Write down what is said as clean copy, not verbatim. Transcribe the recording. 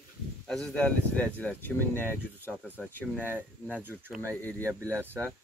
Əziz dəyərli izləyicilər, kimin nəyə gücü çatırsa, kim nə cür kömək eləyə bilərsə,